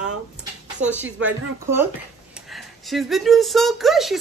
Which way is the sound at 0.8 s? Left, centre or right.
Right.